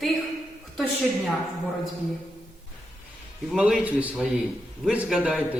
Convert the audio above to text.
Тих, хто щодня в боротьбі. І в молитві своїй ви згадайте.